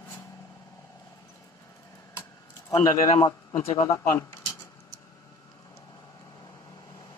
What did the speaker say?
On dari remote, kunci kontak on.